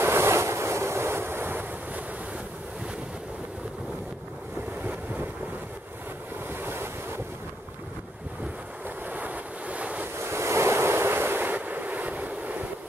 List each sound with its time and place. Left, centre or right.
0.0 s waves: right
6.5 s waves: right
8.8 s waves: right
10.1 s waves: right